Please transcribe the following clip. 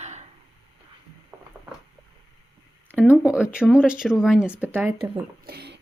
Ну, чому розчарування, спитаєте ви?